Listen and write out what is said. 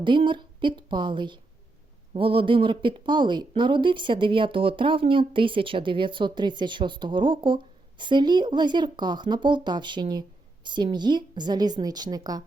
Володимир Підпалий. Володимир Підпалий народився 9 травня 1936 року в селі Лазірках на Полтавщині в сім'ї залізничника.